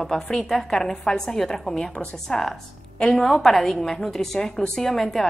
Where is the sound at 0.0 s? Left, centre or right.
Centre.